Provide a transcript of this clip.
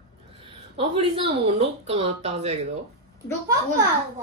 炙りサーモン6貫あったはずやけど。 6個。